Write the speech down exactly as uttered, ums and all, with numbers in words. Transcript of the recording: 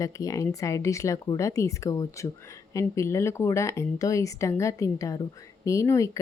And side డిష్లా కూడా తీసుకోవచ్చు. And పిల్లలు కూడా ఎంతో ఇష్టంగా తింటారు. నేను ఇక్కడ.